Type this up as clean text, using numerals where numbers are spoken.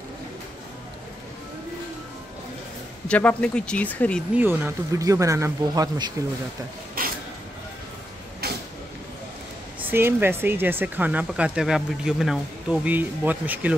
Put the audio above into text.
जब आपने कोई चीज़ ख़रीदनी हो ना तो वीडियो बनाना बहुत मुश्किल हो जाता है। सेम वैसे ही जैसे खाना पकाते हुए आप वीडियो बनाओ तो भी बहुत मुश्किल।